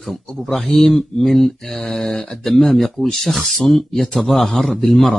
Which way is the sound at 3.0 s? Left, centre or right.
Centre.